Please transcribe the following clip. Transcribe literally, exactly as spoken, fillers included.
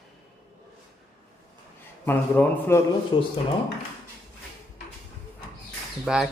మనం గ్రౌండ్ ఫ్లోర్లో చూస్తున్నాం. బ్యాక్.